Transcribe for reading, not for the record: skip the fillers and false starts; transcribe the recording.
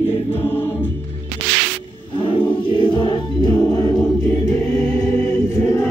It wrong. I won't give up, no, I won't give in till